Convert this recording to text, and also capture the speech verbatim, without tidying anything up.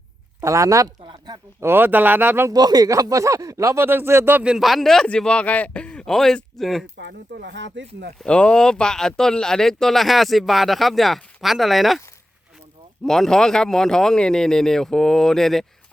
ตลาดนัด ตลาดนัด โอ้ตลาดนัดบางโป่งอีกครับบ่ต้องเราบ่ต้องซื้อต้นเป็นพันเด้อสิบอกให้โอ้ย ป่านู่นต้นละห้าสิบนะ โอ้ปะต้นอันนี้ต้นละห้าสิบบาทนะครับเนี่ยพันธุ์อะไรนะ หมอนทอง หมอนทองครับหมอนทองนี่นี่นี่นี่โอ้โหนี่นี่